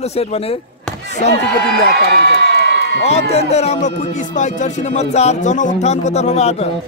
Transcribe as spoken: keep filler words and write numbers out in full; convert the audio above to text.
Set भने सन्चुको टिमले हात पारेको छ। अत्यन्तै राम्रो quick spike Jersey number चार जनउत्थानको तर्फबाट।